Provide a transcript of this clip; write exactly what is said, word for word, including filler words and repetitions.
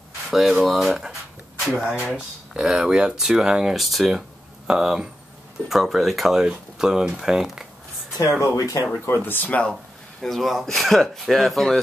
Label on it. Two hangers. Yeah, we have two hangers too. Um, appropriately colored, blue and pink. It's terrible we can't record the smell as well. Yeah, if only.